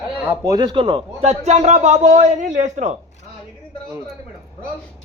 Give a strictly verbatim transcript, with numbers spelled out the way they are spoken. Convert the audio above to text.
ఆ పోసేసుకున్నాం, చచ్చాను రా బాబోయ్ అని లేస్తున్నాం. ఎగిరిన తర్వాత రండి మేడం. రోల్.